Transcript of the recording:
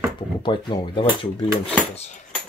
покупать новый. Давайте уберем сейчас.